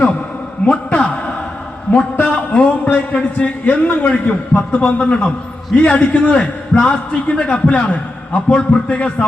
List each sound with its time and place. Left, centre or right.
0.6 s a man's voice: centre